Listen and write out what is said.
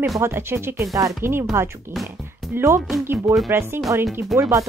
में बहुत अच्छे अच्छे किरदार भी निभा चुकी हैं। लोग इनकी बोल्ड ड्रेसिंग और इनकी बोल्ड बातों।